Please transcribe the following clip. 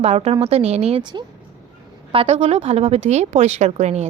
12টার মতো নিয়ে নিয়েছি। পাতাগুলো ভালোভাবে ধুয়ে পরিষ্কার করে নিয়েছি।